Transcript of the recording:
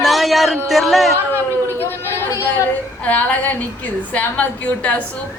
நான் யாருன்னு தெரியல. அது அழகா நிக்குது, செம கியூட்டா.